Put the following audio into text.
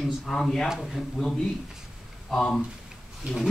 On the applicant will be. You know, we